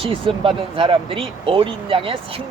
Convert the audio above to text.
씻음 받은 사람들이 어린 양의.